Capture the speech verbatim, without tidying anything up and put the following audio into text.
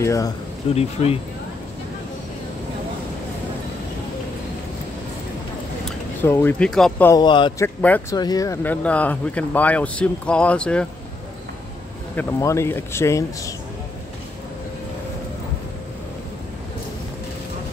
Uh, duty free. So we pick up our uh, check bags right here, and then uh, we can buy our SIM cards here. Get the money exchange.